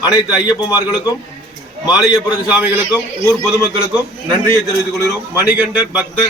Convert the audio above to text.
அனைத்து ஐயப்பமார்களுக்கும் மாளிகைப்புற சாமிகளுக்கும் ஊர் பொதுமக்களுக்கும் நன்றியை தெரிவித்துக் கொள்கிறோம். மணிகண்டர் பக்த